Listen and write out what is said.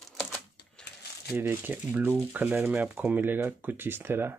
ये देखिए blue colour में आपको मिलेगा कुछ इस तरह।